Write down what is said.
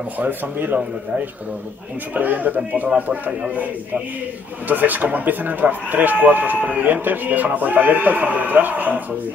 Lo mejor el zombie lo bloqueáis, pero un superviviente te empotra la puerta y abre y tal. Entonces, como empiezan a entrar 3, 4 supervivientes, dejan la puerta abierta, el zombie detrás, están jodidos.